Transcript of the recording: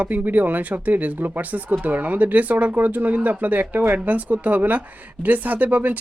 Shopping video online shop থেকে ড্রেসগুলো purchase করতে পারেন। আমাদের ড্রেস অর্ডার করার জন্য কিন্তু আপনাদের একটাও অ্যাডভান্স করতে হবে না। ড্রেস হাতে পাবেন।